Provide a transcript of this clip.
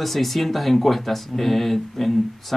De 600 encuestas en San